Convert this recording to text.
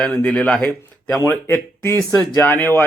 दिलेला आहे. त्यामुळे 31 जानेवारी.